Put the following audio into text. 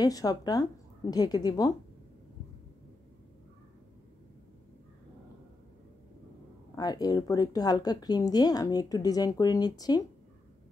সবটা ঢেকে দিব। আর এর উপর একটু হালকা ক্রিম দিয়ে আমি একটু ডিজাইন করে নিচ্ছি।